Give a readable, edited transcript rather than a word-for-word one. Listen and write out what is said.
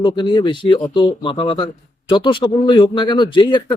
নিয়ে বেশি অত মাথা ব্যথা, যত সাফল্যই হোক না কেন, যেই একটা।